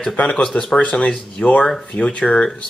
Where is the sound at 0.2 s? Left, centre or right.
Left.